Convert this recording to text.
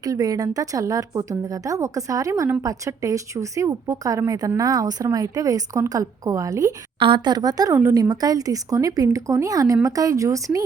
వేడంతా చల్లారిపోతుంది కదా, ఒకసారి మనం పచ్చడి టేస్ట్ చూసి ఉప్పు కారం ఏదన్నా అవసరమైతే వేసుకొని కలుపుకోవాలి. ఆ తర్వాత 2 నిమ్మకాయలు తీసుకొని పిండుకొని ఆ నిమ్మకాయ జ్యూస్ని